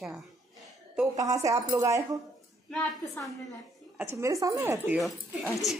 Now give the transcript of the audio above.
अच्छा, तो कहाँ से आप लोग आए हो? मैं आपके सामने रहती हूँ। अच्छा, मेरे सामने रहती हो? अच्छा।